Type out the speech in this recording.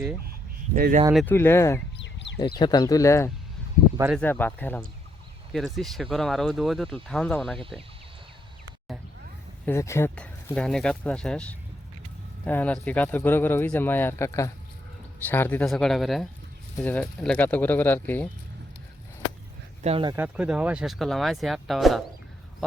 এই যে হানি তুইলে, এই খেতান তুইলে বাড়ি যায় ভাত খাইলাম। কে রে চিসে গরম, আর ওই ওই ঠাউন যাবো না খেতে। এই যে ক্ষেত ধানে গাছ খোঁজা শেষ, এখন আর কি গাছের ঘুরে ঘুরে ওই যে মায়া আর কাকা সার দিতেছে কটা করে, এই যে গাছ ঘুরে ঘুরে আর কি। তেমন গাছ খুঁজে হওয়া শেষ করলাম, আইসি 8টা বাজার।